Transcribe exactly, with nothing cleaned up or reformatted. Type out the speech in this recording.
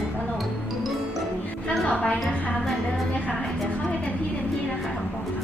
ก็ลงแบบนี้ขั้นต่อไปนะคะเหมือนเดิมเลยค่ะหายใจเข้าให้เต็มที่เต็มที่นะคะท้องป่องค่ะ